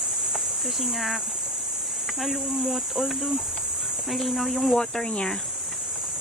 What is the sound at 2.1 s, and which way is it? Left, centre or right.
Speech, centre.